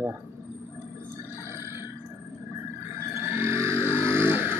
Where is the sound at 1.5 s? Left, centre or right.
Right.